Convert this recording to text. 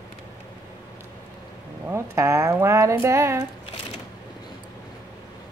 Well, time winding down.